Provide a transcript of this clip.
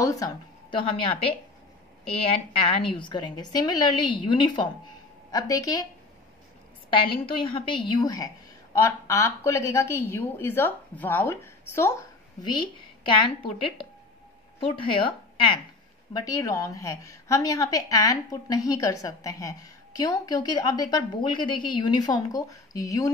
Sound, तो हम यहाँ पे A N N use करेंगे। सिमिलरली यूनिफॉर्म, अब देखिए स्पेलिंग तो यहाँ पे you है और आपको लगेगा कि U is a vowel, so we can put here an, but ये रॉन्ग है। हम यहाँ पे एन पुट नहीं कर सकते हैं। क्यों? क्योंकि आप एक बार बोल के देखिए यूनिफॉर्म को।